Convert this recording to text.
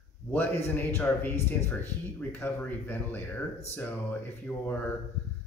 What is an HRV? Stands for Heat Recovery Ventilator. So if you're